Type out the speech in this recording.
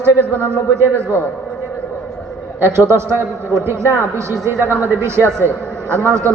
টাকা বেচবো না 90 টাকা বেচবো? 110 টাকা বিক্রি করবো, ঠিক না? বেশি যে জায়গার মধ্যে বেশি আছে, আর মানুষ তো।